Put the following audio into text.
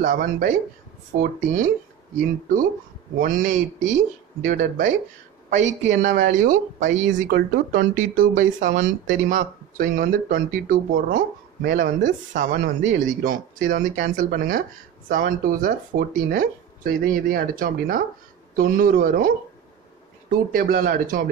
11 by 14 into 180 divided by bike என்ன value? Pi is equal to 22 by 7 தெரியுமா? So இங்கே வந்து 22 போடுறோம், மேலே வந்து 7 வந்து எழுதிக்கிறோம். ஸோ இதை வந்து கேன்சல் பண்ணுங்கள். 7 2 are 14. So இதையும் இதையும் அடித்தோம் அப்படின்னா 90 வரும். 2 டேபிளால் அடித்தோம்.